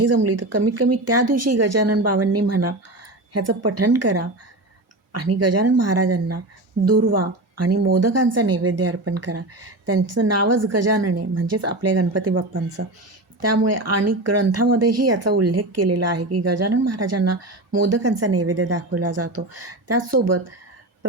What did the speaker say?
जमली तर कमीत कमी त्या दिवशी गजानन बाबांनी म्हणा, ह्याचं पठण करा आणि गजानन महाराजांना दुर्वा आणि मोदकांचा नैवेद्य अर्पण करा. त्यांचं नावच गजानन आहे, म्हणजेच आपल्या गणपती बाप्पांचं. त्यामुळे आणि ग्रंथामध्येही याचा उल्लेख केलेला आहे की गजानन महाराजांना मोदकांचा नैवेद्य दाखवला जातो. त्याचसोबत.